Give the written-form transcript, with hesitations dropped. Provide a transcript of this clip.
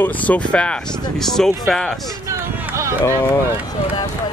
So fast. He's so fast. Oh.